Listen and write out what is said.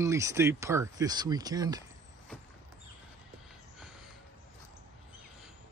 State Park this weekend.